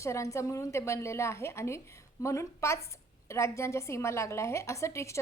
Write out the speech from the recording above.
अक्षरांचा मिळून ते बनलेलं आहे आणि म्हणून पाच राज्यांच्या सीमा लागल्या आहे असं ट्रिक्सच्या.